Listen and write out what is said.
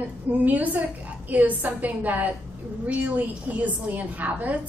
Music is something that really easily inhabits.